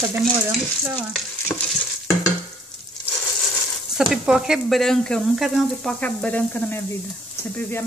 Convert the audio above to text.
Tá demorando pra lá. Essa pipoca é branca, eu nunca vi uma pipoca branca na minha vida. Sempre vi.